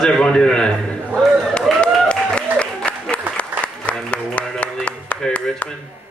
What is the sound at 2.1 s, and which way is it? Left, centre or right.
Applause, left.